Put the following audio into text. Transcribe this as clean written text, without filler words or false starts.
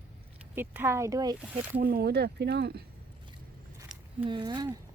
ปิดท้ายด้วยเห็ดหูหนูเด้อพี่น้อง